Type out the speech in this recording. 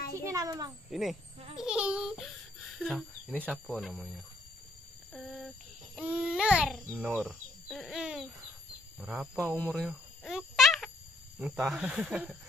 Sini nama Mang. Ini. Ini siapa namanya? Nur. Nur. Berapa umurnya? Entah. Entah.